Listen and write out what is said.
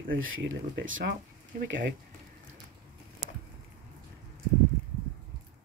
Those few little bits up. Here we go.